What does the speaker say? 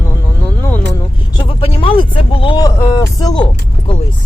Ну, ну, ну, ну, ну, ну. Щоб ви понімали, це було село колись.